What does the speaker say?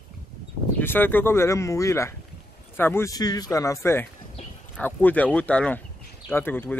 Je sais que quand vous allez mourir là, ça vous suit jusqu'en enfer à cause des hauts talons. Tu vas te retrouver.